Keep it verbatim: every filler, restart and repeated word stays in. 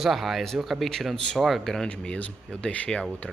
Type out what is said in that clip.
Arraias. Eu acabei tirando só a grande mesmo, eu deixei a outra.